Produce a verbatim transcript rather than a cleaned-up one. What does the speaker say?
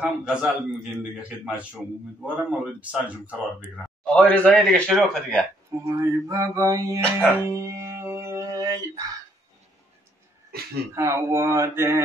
هم غزل می‌گیم دیگه خدمت شما. امیدوارم مورد پسند شما قرار بگیرم. آقای رضایی دیگه شروع کن دیگه. وای بابای هوا.